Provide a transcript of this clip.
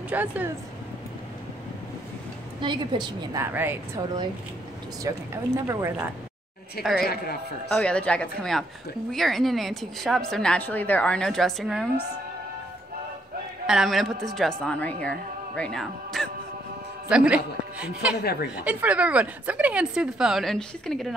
Dresses. Now you could picture me in that, right? Totally. Just joking. I would never wear that. Take the jacket off first. Oh yeah, the jacket's coming off. Good. We are in an antique shop, so naturally there are no dressing rooms. And I'm going to put this dress on right here, right now. So I'm going to In public, in front of everyone. In front of everyone. So I'm going to hand Sue the phone, and she's going to get it